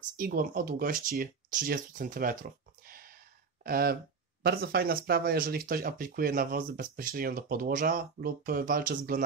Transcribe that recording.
Z igłą o długości 30 cm. Bardzo fajna sprawa, jeżeli ktoś aplikuje nawozy bezpośrednio do podłoża lub walczy z glonami.